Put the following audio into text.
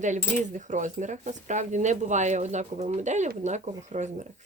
Модель в різних розмірах, насправді не буває однакової моделі в однакових розмірах.